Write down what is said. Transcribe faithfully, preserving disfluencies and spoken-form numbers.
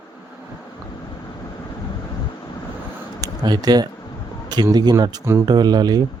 అయితే కిందికి నడుచుకుంటూ వెళ్ళాలి.